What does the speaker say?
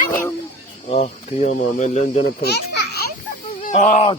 Ah kıyamam, ellerinden öperim. Aa.